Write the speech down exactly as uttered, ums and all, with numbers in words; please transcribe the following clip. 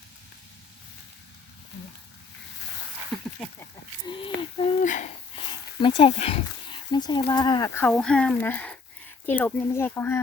ไม่ใช่ ไม่ใช่ว่าเขาห้ามนะ ที่ลบนี่ไม่ใช่เขาห้าม